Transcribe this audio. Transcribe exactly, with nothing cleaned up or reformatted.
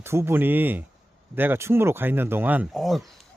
두 분이 내가 충무로 가 있는 동안 아.